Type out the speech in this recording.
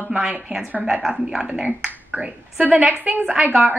My pants from Bed Bath & Beyond in there. Great. So the next things I got are